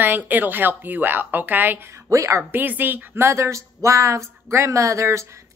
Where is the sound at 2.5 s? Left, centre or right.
Right.